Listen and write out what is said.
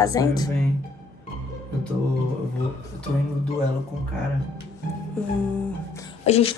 Fazendo? Bem, eu tô indo duelo com o cara. A gente.